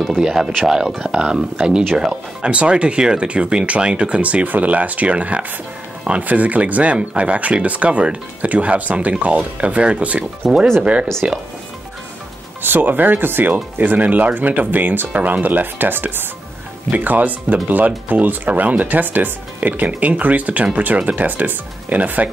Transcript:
Able to have a child. I need your help. I'm sorry to hear that you've been trying to conceive for the last year and a half. On physical exam, I've actually discovered that you have something called a varicocele. What is a varicocele? So a varicocele is an enlargement of veins around the left testis. Because the blood pools around the testis, it can increase the temperature of the testis and affect